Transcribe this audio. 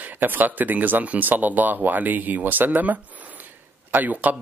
Er fragte den Gesandten sallallahu alaihi wasallam.